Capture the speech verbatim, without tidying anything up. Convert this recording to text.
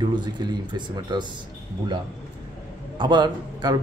রেডিওলজিক্যালি এমফাইসেমাটাস বুলা। আবার কারো।